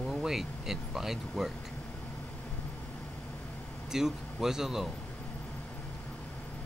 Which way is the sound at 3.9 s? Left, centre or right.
Centre.